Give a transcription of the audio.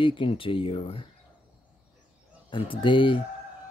Speaking to you, and today.